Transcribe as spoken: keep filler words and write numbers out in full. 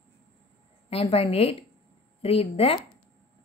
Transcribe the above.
Nine point eight read the.